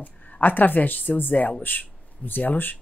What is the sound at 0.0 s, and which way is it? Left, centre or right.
A woman's voice, left.